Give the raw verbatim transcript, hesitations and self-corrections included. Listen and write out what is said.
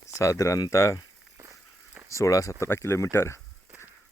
साधारणतः सोळा सतरा किलोमीटर.